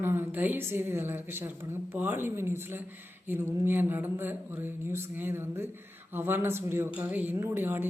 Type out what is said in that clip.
நான் தயவு செய்து இது எல்லாருக்கும் ஷேர் பண்ணுங்கள். பாலிமர் நியூஸில் இது உண்மையாக நடந்த ஒரு நியூஸுங்க. இது வந்து அவேர்னஸ் வீடியோவுக்காக என்னுடைய ஆடியன்ஸ்.